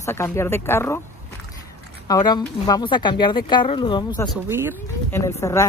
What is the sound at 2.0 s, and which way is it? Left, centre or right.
Speech, centre.